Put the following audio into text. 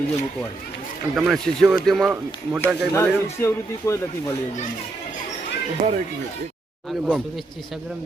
બીજે મૂકવાની. અને તમને શિષ્યવૃત્તિમાં મોટા કઈ મળે? શિષ્યવૃત્તિ કોઈ નથી મળી હજી અમને. ઉભા રહો એક મિનિટ. ગોમ. સુરેશજી સગરમ.